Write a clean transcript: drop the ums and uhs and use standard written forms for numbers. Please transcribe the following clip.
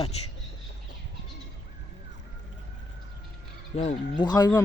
Aç. Ya bu hayvan.